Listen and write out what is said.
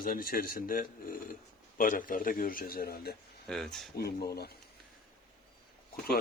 İçerisinde bacaklarda göreceğiz herhalde. Evet. Uyumlu olan. Kutu.